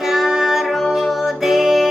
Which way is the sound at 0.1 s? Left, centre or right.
Centre.